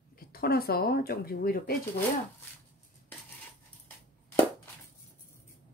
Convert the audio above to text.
이렇게 털어서 조금씩 위로 빼주고요.